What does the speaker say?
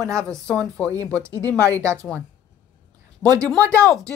Have a son for him, but he didn't marry that one. But the mother of this.